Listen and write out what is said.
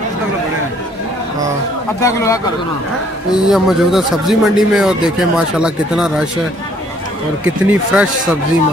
हाँ, आधा किलो कर दो ना। ये हम मौजूद है सब्ज़ी मंडी में और देखें माशाल्लाह कितना रश है और कितनी फ्रेश सब्ज़ी।